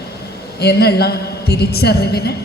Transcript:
എന്നുള്ള തിരിച്ചറിവിന്.